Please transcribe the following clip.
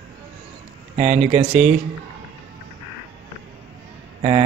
And you can see,